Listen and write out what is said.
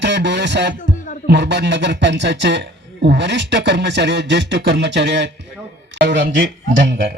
डोळे साहेब मुरबाड नगर पंचायतचे वरिष्ठ कर्मचारी आहेत, ज्येष्ठ कर्मचारी आहेत, रामजी धनगर.